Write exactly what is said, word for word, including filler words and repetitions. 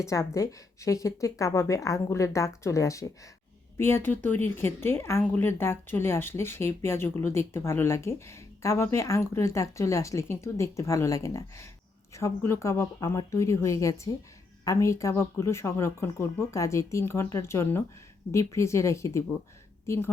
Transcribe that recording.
চাপ দেয়, সেই ক্ষেত্রে কাবাবে আঙ্গুলের দাগ চলে আসে। পেঁয়াজু তৈরির ক্ষেত্রে আঙ্গুলের দাগ চলে আসলে সেই পেঁয়াজুগুলো দেখতে ভালো লাগে, কাবাবে আঙ্গুলের দাগ চলে আসলে কিন্তু দেখতে ভালো লাগে না। সবগুলো কাবাব আমার তৈরি হয়ে গেছে। আমি এই কাবাবগুলো সংরক্ষণ করব, কাজে তিন ঘন্টার জন্য ডিপ ফ্রিজে রেখে দিব। তিন।